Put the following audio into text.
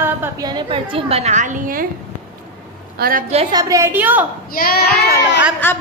पपिया ने पर्ची बना ली है और अब जो है सब रेडी हो? चलो अब।